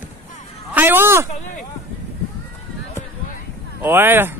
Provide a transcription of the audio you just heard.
Hay quá. Ôi.